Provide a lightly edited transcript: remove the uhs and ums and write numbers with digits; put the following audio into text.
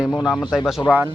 Mo naman tay basurahan.